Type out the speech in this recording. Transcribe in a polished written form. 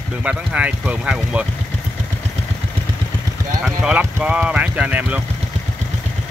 Đường 3 tháng 2, phường 2 quận 10. Anh có lắp có bán cho anh em luôn.